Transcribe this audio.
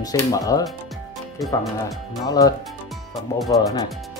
Sẽ mở cái phần nó lên, phần power này.